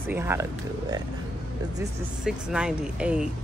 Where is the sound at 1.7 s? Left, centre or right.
Centre.